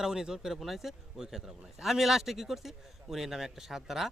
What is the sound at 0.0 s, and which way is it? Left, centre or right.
Speech, centre.